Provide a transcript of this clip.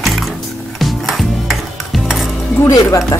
গুড়ের বাতাসা।